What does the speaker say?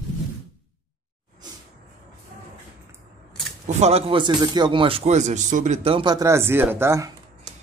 Vou falar com vocês aqui algumas coisas sobre tampa traseira, tá?